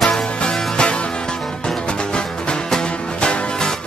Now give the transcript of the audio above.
(no speech)